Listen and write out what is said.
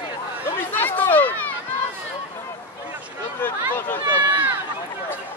Dominik, zostań! Piotrek, uważaj tam.